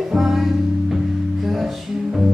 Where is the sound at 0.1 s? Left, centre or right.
Centre.